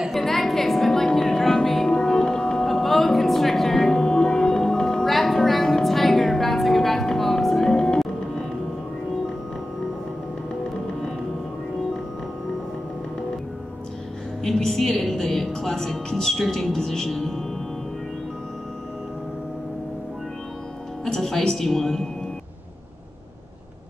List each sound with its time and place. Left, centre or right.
0.1 s music: centre
14.4 s a woman's voice: centre
21.0 s music: centre